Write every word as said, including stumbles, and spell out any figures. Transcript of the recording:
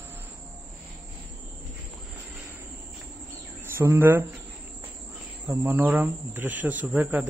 सुंदर और मनोरम दृश्य सुबह का।